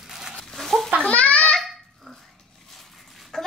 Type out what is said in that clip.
호빵. 그만!